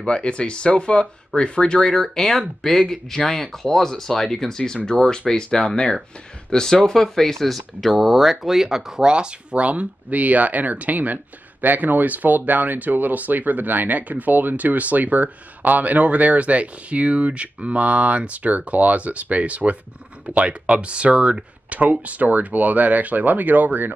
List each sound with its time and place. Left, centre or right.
0.0 s speech: centre
2.0 s speech: centre
9.1 s speech: right